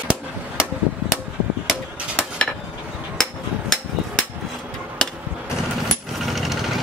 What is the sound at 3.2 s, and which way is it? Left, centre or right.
Hammer, centre.